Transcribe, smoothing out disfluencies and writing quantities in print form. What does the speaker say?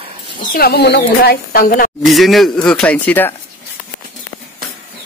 एसे माबा मोननांगौमोनहाय दांगोन आं। बेजोंनो होख्लायनोसै दा।